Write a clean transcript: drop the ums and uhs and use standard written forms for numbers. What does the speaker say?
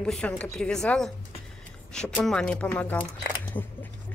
Бусенка привязала, чтобы он маме помогал.